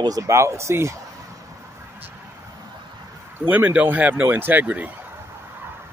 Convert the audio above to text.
Was about. See, women don't have no integrity.